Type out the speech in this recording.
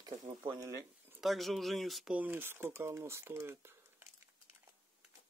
Как вы поняли, также уже не вспомню, сколько оно стоит.